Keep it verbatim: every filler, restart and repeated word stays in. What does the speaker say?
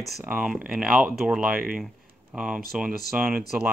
Um, in outdoor lighting. Um, so in the sun, it's a lot.